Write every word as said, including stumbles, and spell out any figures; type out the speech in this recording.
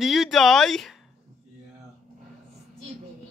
Do you die? Yeah. Stupid.